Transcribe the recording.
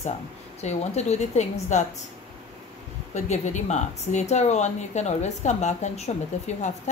So you want to do the things that would give you the marks. Later on, you can always come back and trim it if you have time.